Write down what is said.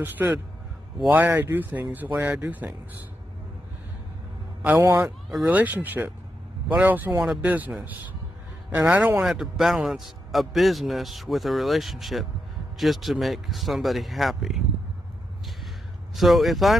Understood why I do things the way I do things. I want a relationship, but I also want a business. And I don't want to have to balance a business with a relationship just to make somebody happy. So if I'm